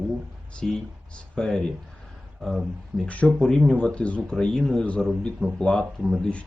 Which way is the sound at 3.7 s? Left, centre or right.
Centre.